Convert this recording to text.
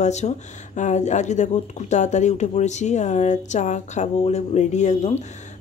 আছো। আর আজকে দেখো খুব তাড়াতাড়ি উঠে পড়েছি, আর চা খাবো বলে রেডি একদম।